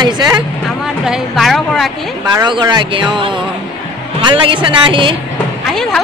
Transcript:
আহিছে? আমাৰ 12গৰাকী। 12গৰাকী, অঁ। ভাল লাগিছে নে আহি? আহি ভাল।